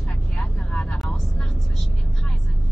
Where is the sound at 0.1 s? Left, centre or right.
Left.